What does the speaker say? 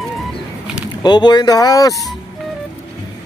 Obo in the house.